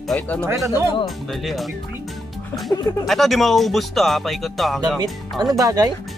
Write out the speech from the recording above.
Kahit ano. Kahit ano. Dali ah. Ito, di mauubos to ah. Paikot to hanggang. Damit. Ano bagay?